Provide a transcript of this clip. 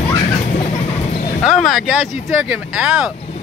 Oh my gosh, you took him out.